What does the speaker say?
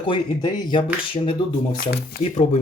Такої ідеї я би ще не додумався. І пробуємо.